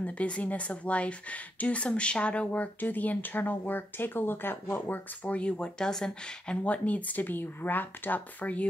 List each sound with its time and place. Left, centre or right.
0.0 s speech: left